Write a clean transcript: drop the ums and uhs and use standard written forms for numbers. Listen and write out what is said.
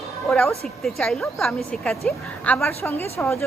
ওরাও শিখতে চাইলো, তো আমি শেখাচ্ছি। আমার সঙ্গে সহযোগিতা।